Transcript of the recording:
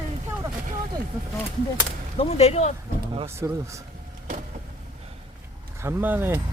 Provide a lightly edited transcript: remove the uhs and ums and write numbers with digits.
세우라고 세워져 있었어. 근데 너무 내려왔어. 알았어, 쓰러졌어. 간만에.